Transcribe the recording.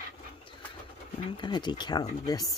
I'm going to decal this